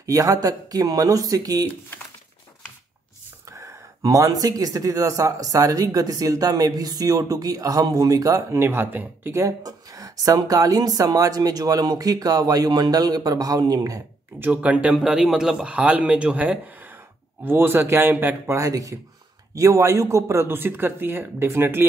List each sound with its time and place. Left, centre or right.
0.0 s speech: right
3.4 s speech: right
9.4 s speech: right
14.4 s a man's voice: centre
15.0 s a man's voice: centre; by 18.3 s right
18.5 s speech: right